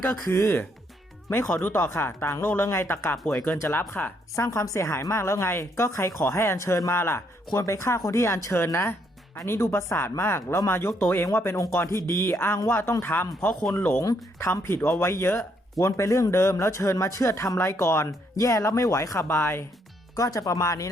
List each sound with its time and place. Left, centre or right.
0.0 s speech: left
4.4 s speech: left; by 14.0 s centre
14.3 s speech: left
19.2 s speech: left
20.1 s speech: left